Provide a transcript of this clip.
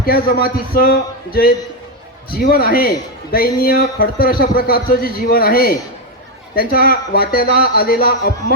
त्या जमातीचं जे जीवन आहे, दयनीय खडतर अशा प्रकारचं जे जीवन आहे, त्यांच्या वाट्याला आलेला अपमान.